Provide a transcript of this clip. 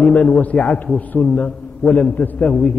لمن وسعته السنة ولم تستهوه.